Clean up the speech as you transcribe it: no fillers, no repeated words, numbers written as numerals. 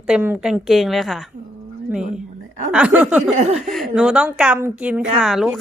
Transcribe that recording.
เต็มกางเกงเลยค่ะ นี่ เอ้าหนูจะกินอะไร หนูต้องกำกินค่ะลูก